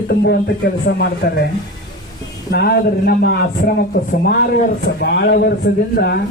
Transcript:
ತುಂಬುವಂತ ಕೆಲಸ ಮಾಡ್ತಾರೆ. ಆದ್ರೆ ನಮ್ಮ ಆಶ್ರಮಕ್ಕೆ ಸುಮಾರು ವರ್ಷ, ಬಹಳ ವರ್ಷದಿಂದ.